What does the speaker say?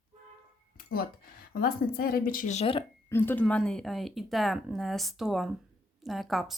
От, власне, цей рибячий жир, тут в мене йде 100 капсул.